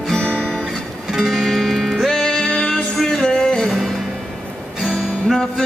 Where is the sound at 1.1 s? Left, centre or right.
Centre.